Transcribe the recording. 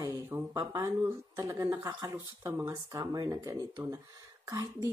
Kung paano talaga nakakalusot ang mga scammer na ganito na kahit di